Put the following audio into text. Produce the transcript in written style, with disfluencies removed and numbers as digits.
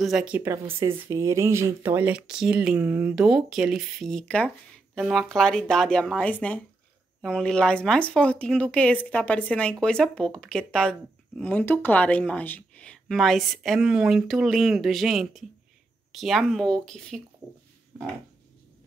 Aqui pra vocês verem, gente, olha que lindo que ele fica, dando uma claridade a mais, né? É um lilás mais fortinho do que esse que tá aparecendo aí, coisa pouca, porque tá muito clara a imagem. Mas é muito lindo, gente. Que amor que ficou, ó.